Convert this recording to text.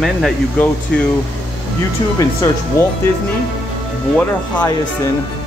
That you go to YouTube and search Walt Disney Water Hyacinth.